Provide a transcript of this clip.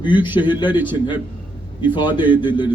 Büyük şehirler için hep ifade edilir.